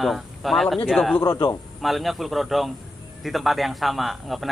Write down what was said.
Malamnya juga full kerodong. Malamnya full kerodong di tempat yang sama, nggak pernah.